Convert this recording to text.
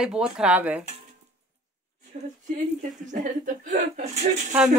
बहुत खराब है। हम।